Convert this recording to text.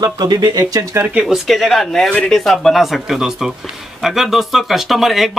मतलब कभी भी एक्सचेंज करके उसके जगह नया वेराइटीज आप बना सकते हो दोस्तों। अगर दोस्तों कस्टमर एक